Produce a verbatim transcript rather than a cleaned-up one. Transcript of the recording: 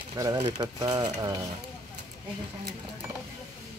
Mira, Nelly, esta está a...